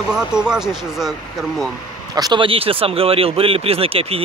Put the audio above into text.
Набагато уважніше за кермом. А что водитель сам говорил? Были ли признаки опьянения?